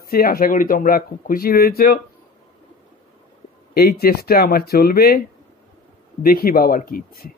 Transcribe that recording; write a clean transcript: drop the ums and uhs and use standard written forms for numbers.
আশা করি তোমরা খুব খুশি রয়েছো। এই চেষ্টা আমার চলবে, দেখি বাবার কি ইচ্ছে।